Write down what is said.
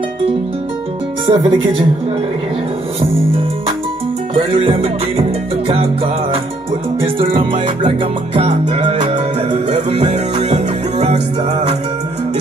Chef in the kitchen. Brand new Lamborghini, a cop car. With a pistol on my hip like I'm a cop. Have you ever met a real rock star?